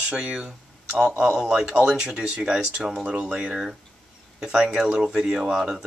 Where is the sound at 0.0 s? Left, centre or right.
Right.